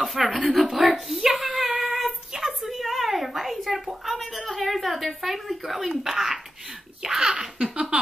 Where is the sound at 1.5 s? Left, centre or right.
Centre.